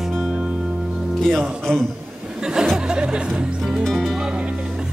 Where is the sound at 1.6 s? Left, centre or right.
Centre.